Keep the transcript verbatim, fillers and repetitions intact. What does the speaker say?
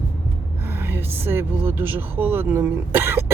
І все, і було дуже холодно, мін-